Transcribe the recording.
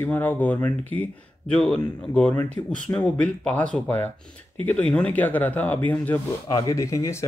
Rao government की जो government थी उसमें वो बिल पास हो पाया। ठीक है, तो इन्होंने क्या करा था, अभी हम जब आगे देखेंगे।